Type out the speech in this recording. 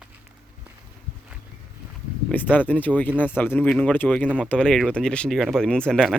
ഈ സ്ഥലത്തിന് വീണ്ടും കൂടെ ചോദിക്കുന്ന മൊത്തം വില 75 ലക്ഷം രൂപയാണ്. 13 സെൻറ്റാണ്.